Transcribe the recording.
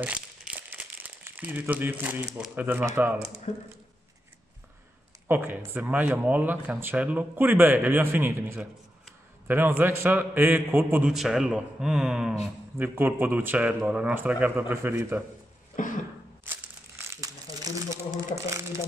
Spirito di Kuriboh e del Natale. Ok, Zemmaia molla, cancello. Kuriboh, li abbiamo finiti, mi sa. Terreno Zexal e colpo d'uccello. Il colpo d'uccello, la nostra carta preferita. Sì, ma fai Kuriboh quello col cappello di.